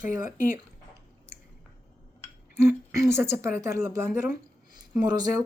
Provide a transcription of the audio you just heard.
І все це перетерла блендером, в морозилку.